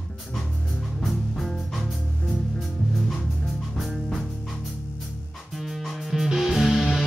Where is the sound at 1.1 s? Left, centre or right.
Centre.